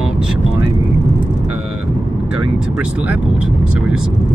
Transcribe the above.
March, I'm going to Bristol Airport. So we're just